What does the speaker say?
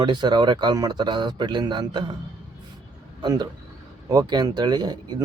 ನೋಡಿ ಸರ್, ಅವರೇ ಕಾಲ್ ಮಾಡ್ತಾರೆ ಹಾಸ್ಪಿಟ್ಲಿಂದ ಅಂತ ಅಂದರು. ಓಕೆ ಅಂತೇಳಿ. ಇದು.